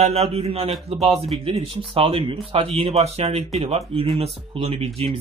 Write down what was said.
Ayarlarda ürünle alakalı bazı bilgilere erişim sağlayamıyoruz. Sadece yeni başlayan rehberi var. Ürünü nasıl kullanabileceğimiz.